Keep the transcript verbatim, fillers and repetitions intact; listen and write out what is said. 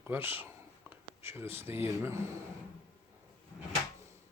Var. Şurası da yirmi.